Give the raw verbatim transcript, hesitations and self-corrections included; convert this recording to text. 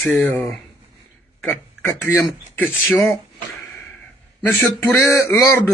C'est euh, quatrième question. Monsieur Touré, lors de